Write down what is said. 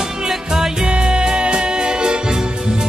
לקיים.